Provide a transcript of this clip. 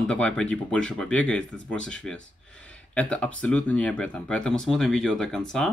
Давай пойди побольше побегай, ты сбросишь вес. Это абсолютно не об этом. Поэтому смотрим видео до конца.